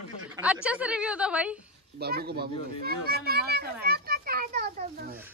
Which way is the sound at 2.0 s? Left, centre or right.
Right.